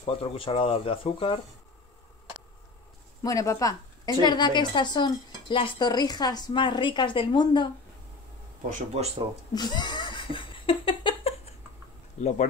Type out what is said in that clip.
4 cucharadas de azúcar. Bueno, papá, ¿es verdad que estas son las torrijas más ricas del mundo? Por supuesto. Lo